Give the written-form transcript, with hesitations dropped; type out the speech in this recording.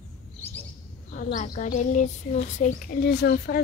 Olha lá, agora eles não sei o que eles vão fazer.